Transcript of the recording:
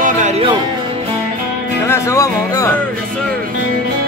Mario? Comment ça va, mon gars? Yes, sir.